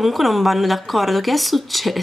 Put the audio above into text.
Comunque non vanno d'accordo, che è successo?